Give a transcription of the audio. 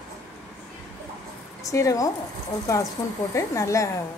சீரகம் ஒரு 1/4 ஸ்பூன் போட்டு நல்லா.